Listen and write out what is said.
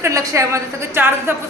लक्ष आहे माझं सगळं 4 दिवसापासून.